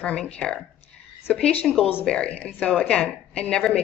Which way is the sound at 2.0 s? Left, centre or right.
Centre.